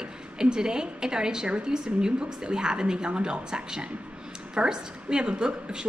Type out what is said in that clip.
And today I thought I'd share with you some new books that we have in the young adult section. First, we have a book of short